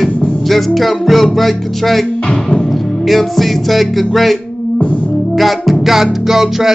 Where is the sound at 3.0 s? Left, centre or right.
Centre.